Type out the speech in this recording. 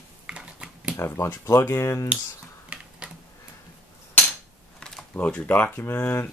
Have a bunch of plugins. Load your document.